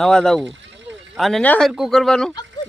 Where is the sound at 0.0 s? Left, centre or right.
Centre.